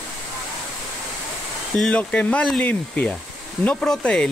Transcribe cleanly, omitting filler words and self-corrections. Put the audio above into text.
Lo que más limpia, no protege,